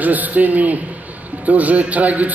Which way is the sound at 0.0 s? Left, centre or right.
Right.